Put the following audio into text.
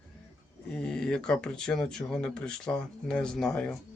І яка причина, чого не прийшла, не знаю.